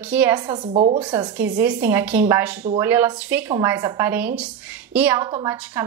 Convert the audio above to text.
Que essas bolsas que existem aqui embaixo do olho, elas ficam mais aparentes e automaticamente